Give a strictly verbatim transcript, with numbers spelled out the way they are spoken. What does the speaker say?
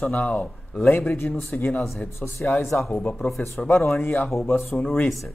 Lembre de nos seguir nas redes sociais, arroba professor Baroni e arroba Suno Research.